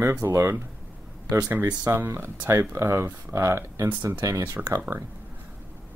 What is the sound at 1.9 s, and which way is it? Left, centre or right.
Speech, right.